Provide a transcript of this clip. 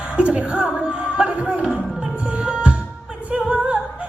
พี่จะไปฆ่ามัน มันเป็นใคร มันชื่อว่า